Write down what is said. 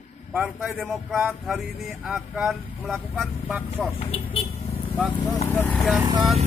Partai Demokrat hari ini akan melakukan baksos. Baksos kegiatan.